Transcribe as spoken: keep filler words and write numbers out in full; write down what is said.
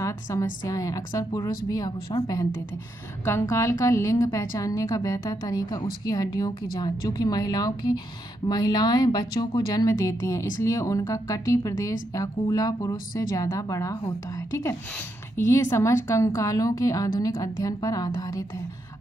साथ समस्याएं हैं। अक्सर पुरुष भी आभूषण पहनते थे। कंकाल का लिंग पहचानने का बेहतर तरीका उसकी हड्डियों की जांच। चूंकि महिलाओं की महिलाएं बच्चों को जन्म देती हैं, इसलिए उनका कटी प्रदेश या कूल्हा पुरुष से ज़्यादा बड़ा होता है। ठीक है, ये समझ कंकालों के आधुनिक अध्ययन पर आधारित है।